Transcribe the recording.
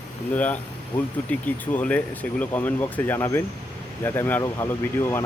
বন্ধুরা, ভুল ত্রুটি কিছু হলে সেগুলো কমেন্ট বক্সে জানাবেন, যাতে আমি আরও ভালো ভিডিও বানাই।